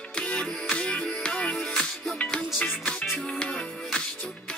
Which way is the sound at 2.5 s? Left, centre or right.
Left.